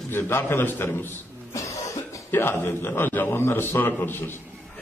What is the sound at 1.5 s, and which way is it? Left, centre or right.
Cough, left.